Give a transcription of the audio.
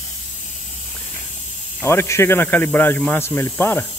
A hora que chega na calibragem máxima ele para?